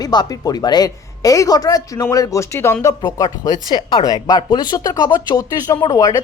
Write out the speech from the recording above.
বাপির পরিবারের। এই ঘটনায় তৃণমূলের গোষ্ঠীদ্বন্দ্ব প্রকট হয়েছে আরও একবার। পুলিশ সূত্রের খবর, 34 নম্বর ওয়ার্ডের